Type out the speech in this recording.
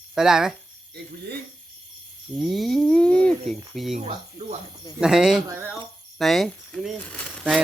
ใส่ได้ไหม เกงผู้หญิง อี เกงผู้หญิง ดูอะ ไหน ใส่ไหมเอา ไหน นี่ ไหน